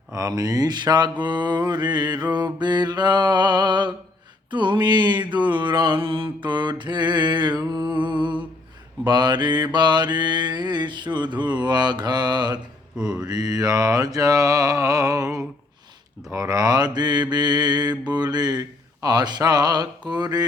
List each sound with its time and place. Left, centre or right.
0.1 s mantra: right
7.6 s music: right
9.0 s mantra: right
13.0 s mantra: centre
13.2 s mantra: right